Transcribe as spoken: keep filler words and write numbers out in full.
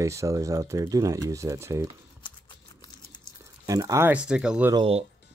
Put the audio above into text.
Sellers out there, do not use that tape. And I stick a little